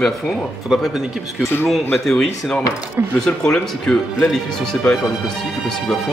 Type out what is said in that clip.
À fondre, faudra pas paniquer parce que selon ma théorie, c'est normal. Le seul problème, c'est que là, les fils sont séparés par du plastique, le plastique va fondre.